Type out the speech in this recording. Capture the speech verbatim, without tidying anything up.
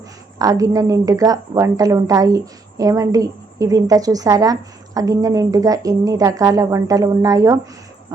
ఆ గిన్నె నిండుగా వంటలు ఉంటాయి. ఏమండి, ఈ వింత చూసారా? ఆ గిన్నె నిండుగా ఎన్ని రకాల వంటలు ఉన్నాయో.